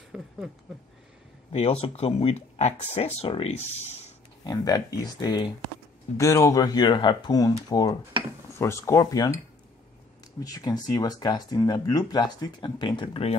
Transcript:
They also come with accessories, and that is the Get Over Here harpoon for Scorpion, which you can see was cast in the blue plastic and painted gray.